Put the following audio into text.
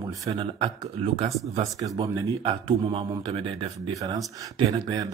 Feneen ak Lucas Vazquez boo xam ne ni à tout moment moom tamit day def différence. Te nag Real.